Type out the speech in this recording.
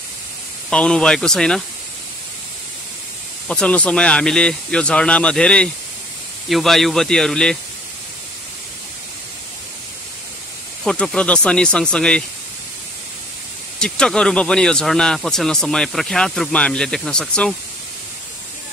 पाउनु भएको छैन। पछिल्लो समय हामीले यो झरनामा धेरै युवा युवतीहरूले फोटो प्रदर्शनी सँगसँगै टिकटकहरूमा पनि यो झरना पछिल्लो समय प्रख्यात रूपमा हामीले देख्न सक्छौँ।